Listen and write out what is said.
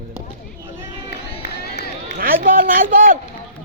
Nice ball, nice ball.